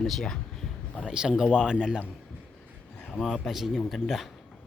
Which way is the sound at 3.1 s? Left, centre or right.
Centre.